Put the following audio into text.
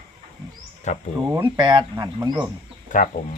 ครับปู 08นั่นมึงดู ครับผม